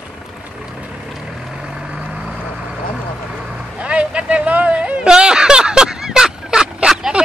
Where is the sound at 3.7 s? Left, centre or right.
Right.